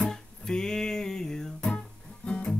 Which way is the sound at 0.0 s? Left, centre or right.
Centre.